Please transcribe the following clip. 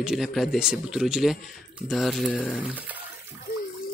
Prea dese buturugile, dar.